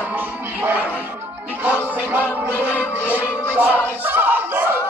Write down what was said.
Be wary, because they come in every shape and size.